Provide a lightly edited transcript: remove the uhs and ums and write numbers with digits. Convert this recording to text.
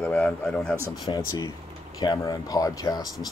The way, I don't have some fancy camera and podcast and